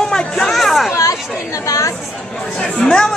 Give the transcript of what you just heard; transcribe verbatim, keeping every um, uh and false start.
Oh my God! Squashed in the box. Melanie.